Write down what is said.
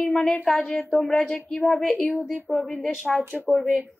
নির্মাণের কাজে তোমরা যে কিভাবে ইহুদি প্রবীণদের সাহায্য করবে।